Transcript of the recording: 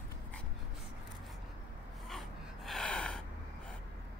(no speech)